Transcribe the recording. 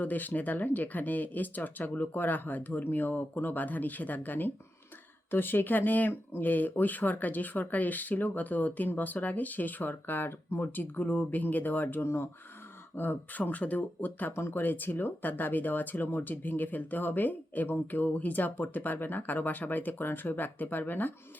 দেশ নেদারল্যান্ড, যেখানে এই চর্চাগুলো করা হয়, ধর্মীয় কোনো বাধা নিষেধাজ্ঞা নেই। তো সেখানে ওই সরকার, যে সরকার এসেছিল গত 3 বছর আগে, সেই সরকার মসজিদগুলো ভেঙে দেওয়ার জন্য সংসদে উত্থাপন করেছিল। তার দাবি দেওয়া ছিল মসজিদ ভেঙে ফেলতে হবে এবং কেউ হিজাব পরতে পারবে না, কারো বাসা বাড়িতে কোরআন শরীফ রাখতে পারবে না।